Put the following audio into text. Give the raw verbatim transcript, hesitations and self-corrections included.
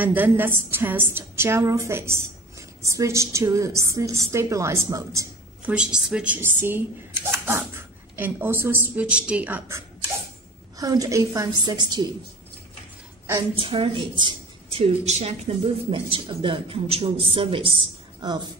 And then let's test gyro phase. Switch to stabilize mode. Push switch C up and also switch D up. Hold A five sixty and turn it to check the movement of the control surface of.